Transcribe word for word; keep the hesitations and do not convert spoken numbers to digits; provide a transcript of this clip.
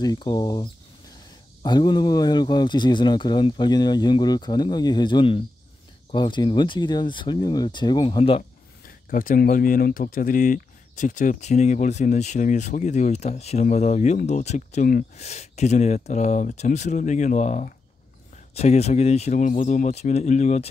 있고 알고 넘어가야 할 과학 지식에서는 그러한 발견이나 연구를 가능하게 해준 과학적인 원칙에 대한 설명을 제공한다. 각 장 말미에는 독자들이 직접 진행해 볼 수 있는 실험이 소개되어 있다. 실험마다 위험도 측정 기준에 따라 점수를 매겨놓아 책에 소개된 실험을 모두 마치면 인류가.